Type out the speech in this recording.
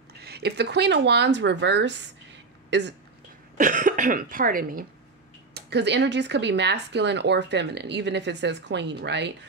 If the Queen of Wands reverse is, pardon me, because energies could be masculine or feminine, even if it says queen, right?